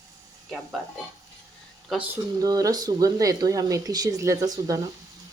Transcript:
क्या बात आहे, का सुंदर सुगंध येतो ह्या मेथी शिजल्याचा सुद्धा ना.